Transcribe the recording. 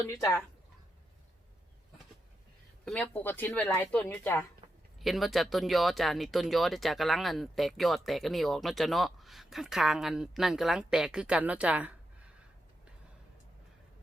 นอยู่จ้ะ แม่ปลูกกระถินไว้หลายต้นอยู่จ้ะ เห็นว่าจ้ะต้นยอจ้ะนี่ต้นยอเด้อจ้ะกำลังอันแตกยอดแตกอันนี้ออกเนาะจ้ะเนาะข้างๆอันนั่นกำลังแตกคือกันเนาะจ้ะ